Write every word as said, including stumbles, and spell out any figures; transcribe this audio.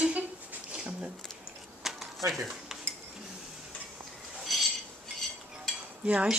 Thank you. Yeah, I.